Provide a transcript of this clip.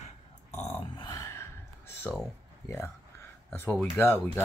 So yeah, that's what we got. We got.